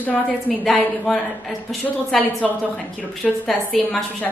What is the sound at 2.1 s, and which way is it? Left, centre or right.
A woman's voice, centre.